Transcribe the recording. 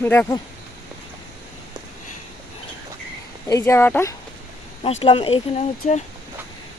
দেখো এই জায়গাটা আসলাম, এখানে হচ্ছে।